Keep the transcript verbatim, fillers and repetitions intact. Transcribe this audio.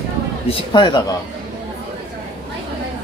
이 식판에다가.